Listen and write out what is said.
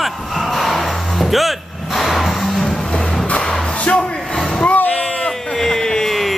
Good. Show me. Hey.